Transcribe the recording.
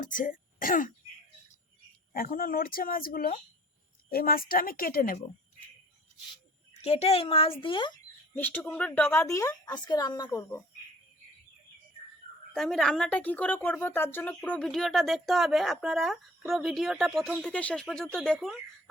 এখনও নড়ছে মাছগুলো। এই মাছটা আমি কেটে নেব। কেটে এই মাছ দিয়ে মিষ্টি কুমড়োর ডগা দিয়ে আজকে রান্না করব। তা আমি রান্নাটা কি করে করব তার জন্য পুরো ভিডিওটা দেখতে হবে। আপনারা পুরো ভিডিওটা প্রথম থেকে শেষ পর্যন্ত দেখুন।